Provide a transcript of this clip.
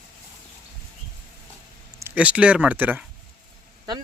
ಎಷ್ಟು ಲೇಯರ್ ಮಾಡ್ತೀರಾ?